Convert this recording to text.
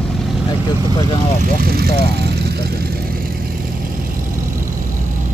É que eu tô com a janela aberta, não tá ventando.